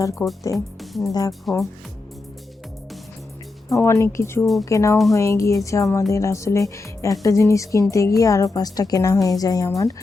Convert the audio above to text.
করতে। দেখো, অনেক কিছু কেনাও হয়ে গিয়েছে আমাদের। আসলে একটা জিনিস কিনতে গিয়ে আরও পাঁচটা কেনা হয়ে যায় আমার।